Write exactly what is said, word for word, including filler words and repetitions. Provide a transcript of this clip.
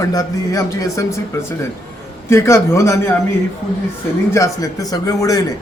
फंडांतली ही आमची S M C president, तेका घेवन आनी आमी ही फूल सेलिंग जे आसले ते सगळे उडयले.